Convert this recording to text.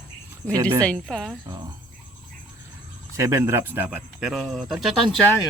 May design pa. Oo. 7 drops dapat. Pero tansya-tansya.